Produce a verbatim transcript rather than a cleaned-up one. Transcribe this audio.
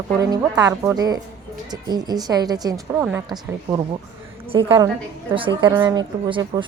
করে নিব, তারপরে এই এই শাড়িটা চেঞ্জ করে অন্য একটা শাড়ি পরবো, সেই কারণে। তো সেই কারণে আমি একটু বসে।